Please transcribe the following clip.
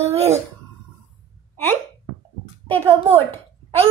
Wheel and paper boat.